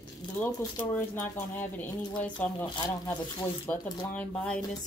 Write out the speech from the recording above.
The local store is not going to have it anyway, so I don't have a choice but to blind buy in this.